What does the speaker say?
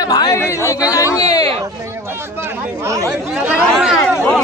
भाई लेके जाएंगे।